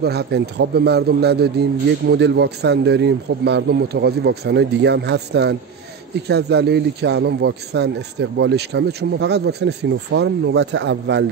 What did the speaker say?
حق انتخاب به مردم ندادیم، یک مدل واکسن داریم. خب مردم متقاضی واکسن های دیگه هم هستن. یکی از دلایلی که الان واکسن استقبالش کمه چون ما فقط واکسن سینوفارم نوبت اول.